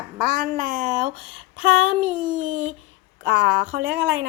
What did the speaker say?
บ้านแล้ว ถ้ามี เขาเรียกอะไรนะ